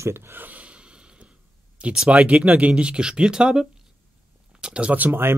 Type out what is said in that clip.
Wird. Die zwei Gegner, gegen die ich gespielt habe, das war zum einen